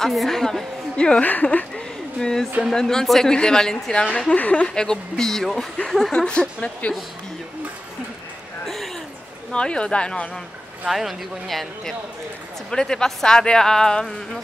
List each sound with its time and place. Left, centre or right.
0.0 s speech: centre
0.9 s a woman's voice: centre
1.2 s speech: left
2.1 s a woman's voice: centre
4.4 s speech: left
4.6 s speech: centre
8.6 s a sound: centre
9.5 s a woman's voice: centre
10.9 s speech: centre